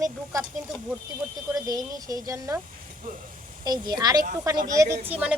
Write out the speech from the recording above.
আমি 2 কাপ কিন্তু ভর্তি ভর্তি করে দেইনি, সেই জন্য এই যে আর একটুখানি দিয়ে দিচ্ছি, মানে।